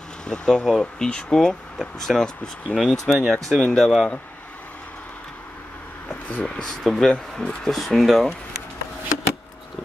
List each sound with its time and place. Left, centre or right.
0.3 s speech: centre
2.9 s speech: centre
6.0 s a sound: centre
6.8 s speech: centre